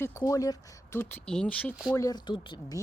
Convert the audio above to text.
Колір, тут інший колір, тут.